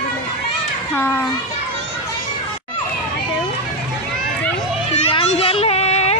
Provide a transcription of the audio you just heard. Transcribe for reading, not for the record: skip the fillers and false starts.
हाँ, प्रियांजल है।